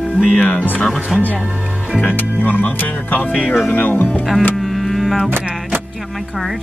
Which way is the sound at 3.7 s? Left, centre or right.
Left.